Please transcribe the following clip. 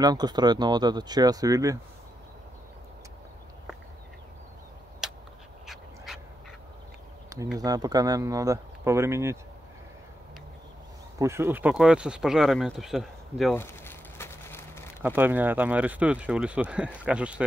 Землянку строят на вот этот ЧС вели. Я не знаю, пока, наверное, надо повременить. Пусть успокоятся с пожарами это все дело. А то меня там арестуют еще в лесу, скажут, что